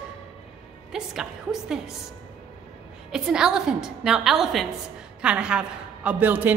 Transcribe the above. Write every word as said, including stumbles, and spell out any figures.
This guy, who's this? It's an elephant. Now elephants kind of have a built-in